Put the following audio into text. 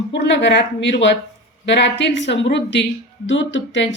संपूर्ण घरात मिरवत घरातील समृद्धी दूध.